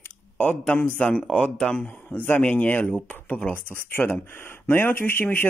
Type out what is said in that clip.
Oddam, zamienię lub po prostu sprzedam. No i oczywiście mi się